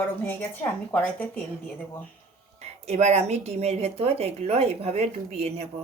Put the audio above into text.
গরম হয়ে গেছে, আমি কড়াইতে তেল দিয়ে দেব। এবার আমি ডিমের ভেতর এগুলো এভাবে ডুবিয়ে নেব।